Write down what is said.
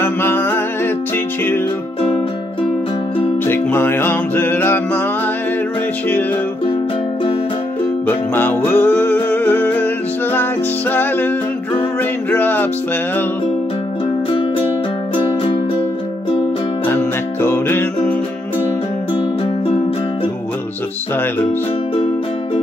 I might teach you. Take my arms that I might reach you. But my words like silent raindrops fell and echoed in the wells of silence.